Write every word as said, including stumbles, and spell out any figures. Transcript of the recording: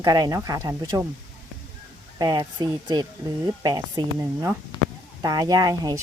ก็ได้เนาะค่ะท่านผู้ชม แปดสี่เจ็ด หรือ แปดสี่หนึ่ง เนาะ ตายายให้